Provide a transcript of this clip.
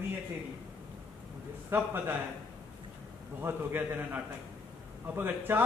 है तेरी, मुझे सब पता है। बहुत हो गया तेरा नाटक। अब अगर चार।